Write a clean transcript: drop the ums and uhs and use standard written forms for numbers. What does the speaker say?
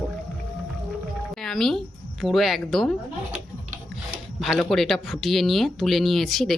আমি পুরো একদম ভালো করে এটা ফুটিয়ে নিয়ে তুলে নিয়েছি।